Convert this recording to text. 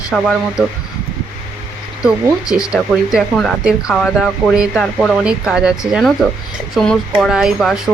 সবার মতো, তবুও চেষ্টা করি। তো এখন রাতের খাওয়া দাওয়া করে তারপর অনেক কাজ আছে জানো তো, সমস্ত কড়াই বাসন।